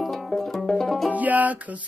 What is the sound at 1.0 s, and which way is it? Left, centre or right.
Music, right.